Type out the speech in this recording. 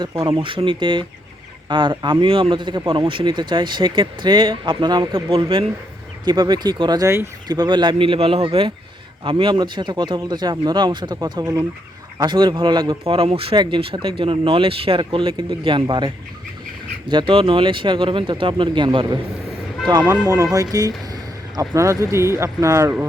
পরামর্শ নিতে, আর আমিও আপনাদের থেকে পরামর্শ নিতে চাই। সেক্ষেত্রে আপনারা আমাকে বলবেন কীভাবে কী করা যায়, কীভাবে লাইভ নিলে ভালো হবে। আমিও আপনাদের সাথে কথা বলতে চাই, আপনারাও আমার সাথে কথা বলুন। আশা করি ভালো লাগবে। পরামর্শ একজনের সাথে একজনের নলেজ শেয়ার করলে কিন্তু জ্ঞান বাড়ে। যত নলেজ শেয়ার করবেন তত আপনার জ্ঞান বাড়বে। তো আমার মনে হয় কি, আপনারা যদি আপনার